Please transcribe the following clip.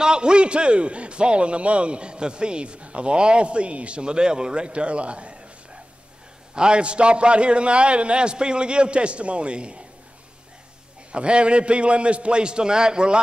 Not we too fallen among the thief of all thieves and the devil wrecked our life. I could stop right here tonight and ask people to give testimony of how many people in this place tonight were